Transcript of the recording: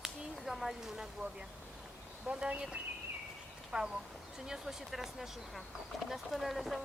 Ci złamali mu na głowie. Badanie trwało. Przeniosło się teraz na Szucha. Na stole leżały.